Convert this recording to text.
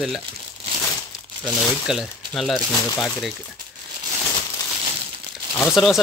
இல்லை. அப்புறம் அந்த ஒயிட் கலர் நல்லா இருக்குங்க இதை பார்க்குறதுக்கு. அவசர அவசர.